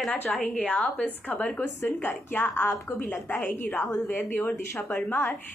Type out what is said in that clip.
कहना चाहेंगे आप इस खबर को सुनकर? क्या आपको भी लगता है कि राहुल वैद्य और दिशा परमार